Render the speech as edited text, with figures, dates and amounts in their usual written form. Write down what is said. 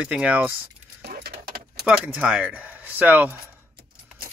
Everything else. Fucking tired. So.